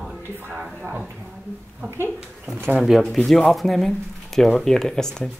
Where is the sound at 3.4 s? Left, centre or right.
Centre.